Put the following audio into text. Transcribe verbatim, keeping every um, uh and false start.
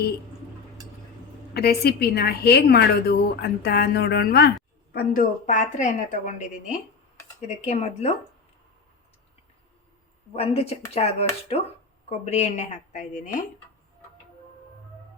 ರೆಸಿಪಿನ ಹೇಗೆ ಮಾಡೋದು ಅಂತ ನೋಡೋಣವಾ? ಒಂದು ಪಾತ್ರೆಯನ್ನು ತಗೊಂಡಿದ್ದೀನಿ. ಇದಕ್ಕೆ ಮೊದಲು ಒಂದು ಚಮಚ ಆಗುವಷ್ಟು ಕೊಬ್ಬರಿ ಎಣ್ಣೆ ಹಾಕ್ತಾಯಿದ್ದೀನಿ.